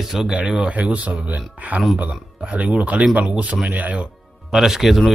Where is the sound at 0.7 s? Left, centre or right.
Right.